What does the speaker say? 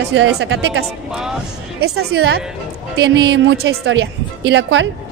La ciudad de Zacatecas. Esta ciudad tiene mucha historia y la cual